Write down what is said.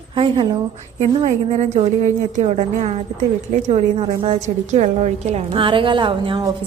Hi hello, ഇന്ന് വൈകുന്നേരം ജോലി കഴിഞ്ഞ് എത്തിയ ഉടനെ ആദ്യത്തെ വീട്ടിലെ ജോലി എന്ന് പറയുമ്പോൾ ആ ചെടിക്ക് വെള്ളം ഒഴിക്കലാണ്. 6:15 ഞാൻ ഓഫീസിൽ.